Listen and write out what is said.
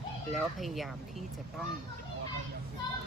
แล้วพยายามที่จะต้อง